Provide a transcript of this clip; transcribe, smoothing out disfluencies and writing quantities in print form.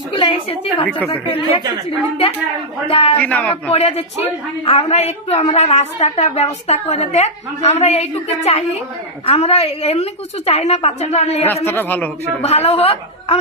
স্কুলে এসেছি বাচ্চাটাকে নিয়ে খিচুড়ি নিতে। তা কি নাম আপনার? পড়ে যাচ্ছি আমরা একটু, আমরা রাস্তাটা ব্যবস্থা করে দেন, আমরা এইটুকু চাই। আমরা এমনি কিছু চাই না, বাচ্চাটা নিয়ে রাস্তাটা ভালো হোক সেটা। ভালো হোক।